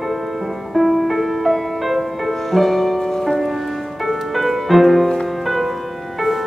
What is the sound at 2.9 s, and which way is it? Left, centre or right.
Music, centre.